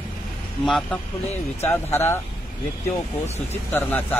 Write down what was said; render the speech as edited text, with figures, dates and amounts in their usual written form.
महात्मा फुले विचारधारा व्यक्तियों को सूचित करना चाहते।